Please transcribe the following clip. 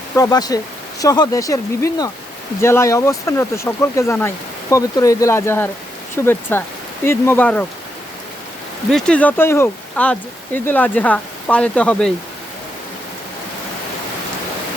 প্রবাসে সহ দেশের বিভিন্ন জেলায় অবস্থানরত সকলকে জানাই পবিত্র ঈদুল আজহার শুভেচ্ছা, ঈদ মোবারক। বৃষ্টি যতই হোক, আজ ঈদুল আজহা পালিত হবেই।